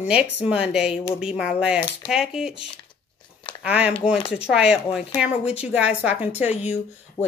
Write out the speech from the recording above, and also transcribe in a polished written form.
Next Monday will be my last package. I am going to try it on camera with you guys so I can tell you what